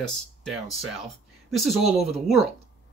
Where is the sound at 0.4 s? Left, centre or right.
Centre.